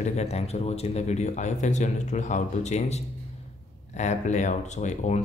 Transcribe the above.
Thanks for watching the video. I hope you understood how to change app layout. So I own.